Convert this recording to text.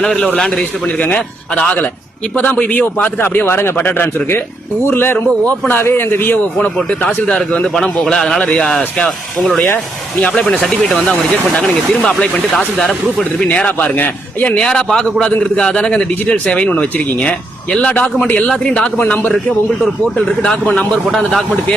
ஜனவரியில் ஒரு land register பண்ணிருக்காங்க, அது ஆகல. இப்பதான் போய் விஓ பார்த்துட்டு அப்படியே வரங்க பட்டா டிரான்ஸ்ஃபருக்கு. ஊர்ல ரொம்ப ஓப்பனாவே எங்க விஓ போனை போட்டு தாசில்தாருக்கு வந்து பணம் போகல, அதனால உங்களுடைய நீங்க அப்ளை பண்ண சர்டிஃபிகேட் வந்து அவங்க ரிஜெக்ட் பண்ணிட்டாங்க, நீங்க திரும்ப அப்ளை பண்ணிட்டு தாசில்தாரை ப்ரூஃப் எடுத்துட்டு போய் நேரா பாருங்க. ஐயா, நேரா பார்க்க கூடாதுங்கிறதுக்காக தானே அந்த டிஜிட்டல் சேவைன்னு ஒன்று வச்சிருக்கீங்க. எல்லா டாக்குமெண்ட் எல்லாத்துலயும் டாக்குமெண்ட் நம்பர் இருக்கு, உங்கள்ட்ட ஒரு போர்ட்டல் இருக்கு, டாக்குமெண்ட் நம்பர் போட்டா அந்த டாக்குமெண்ட் பேர்.